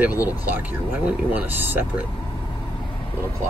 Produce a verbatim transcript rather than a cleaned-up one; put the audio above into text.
They have a little clock here. Why wouldn't you want a separate little clock?